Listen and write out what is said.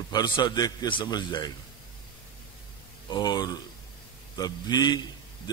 फरसा देख के समझ जाएगा। और तब भी।